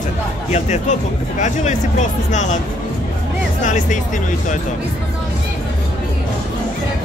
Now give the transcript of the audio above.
Jel te to pogađalo ili si prosto znala? Ne, znali ste istinu i to je to? Mi smo znali istinu.